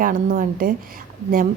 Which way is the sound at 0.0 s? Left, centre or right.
Right.